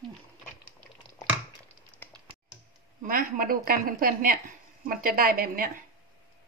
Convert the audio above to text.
มาดูกันเพื่อนๆเนี่ยมันจะได้แบบเนี้ย